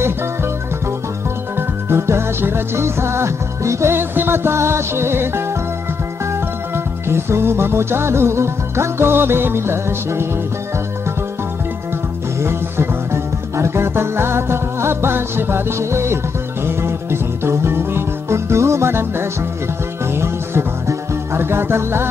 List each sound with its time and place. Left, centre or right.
1.6 s music: right
6.7 s music: right
12.4 s music: right